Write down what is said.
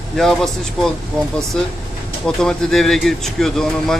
Yağ basınç pompası otomatik devreye girip çıkıyordu. Onu